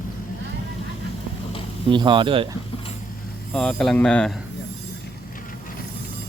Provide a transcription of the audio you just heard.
มีฮอด้วย ฮอกำลังมา